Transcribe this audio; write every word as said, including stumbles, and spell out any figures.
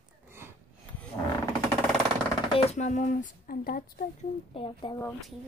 Here's my mum's and dad's bedroom. They have their own T V.